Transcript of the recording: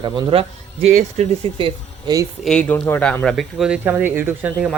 বন্ধুরা, যে S26SH এই ড্রোন ক্যামেরাটা আমরা বিক্রি করে দিচ্ছি আমাদের ইউটিউব চ্যানেল থেকে।